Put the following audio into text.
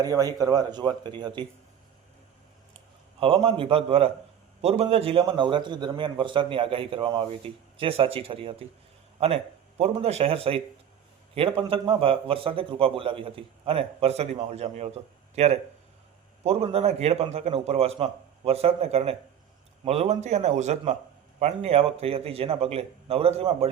કાર્યવાહી કરવા રજૂઆત કરી હતી. હવામાન વિભાગ દ્વારા પોરબંદર જિલ્લામાં નવરાત્રી દરમિયાન વરસાદની આગાહી કરવામાં આવી હતી, જે સાચી ઠરી હતી અને પોરબંદર શહેર સહિત ઘેડ પંથકમાં વરસાદે કૃપા બોલાવી હતી અને વરસાદી માહોલ જામ્યો હતો. ત્યારે પોરબંદરના ઘેડ પંથક અને ઉપરવાસમાં વરસાદને કારણે મધુવંતી અને ઓઝતમાં પાણીની આવક થઈ હતી, જેના પગલે નવરાત્રીમાં.